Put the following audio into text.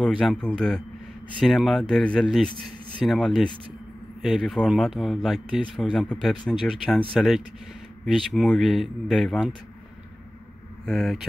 For example, the cinema, there is a list, cinema list, AV format or like this. For example, passenger can select which movie they want.